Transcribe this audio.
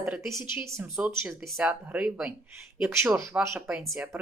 3760 гривень. Якщо ж ваша пенсія